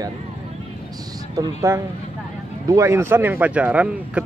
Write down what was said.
Tentang dua insan yang pacaran.